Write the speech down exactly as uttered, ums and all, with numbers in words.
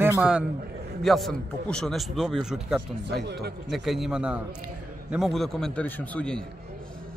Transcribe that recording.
Nema, ja sam pokušao nešto, dobio žuti karton, ajde to, neka je njima na... Ne mogu da komentarišem suđenje.